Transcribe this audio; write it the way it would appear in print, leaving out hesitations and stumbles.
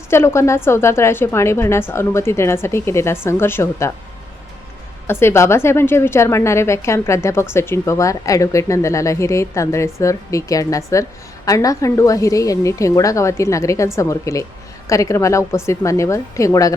लोकांना चवदार तळ्याचे पाणी भरण्यास अनुमती देण्यासाठी केलेला संघर्ष होता, असे बाबासाहेबांचे विचार मांडणारे व्याख्यान प्राध्यापक Sachin Pawar, advocate Nandlal Ahire, Tandale sir, D. K. Anna sir, Anna Khandu Ahire यांनी ठेंगोडा गावातील नागरिकांसमोर केले. कार्यक्रमाला उपस्थित मान्यवर ठेंगोडा.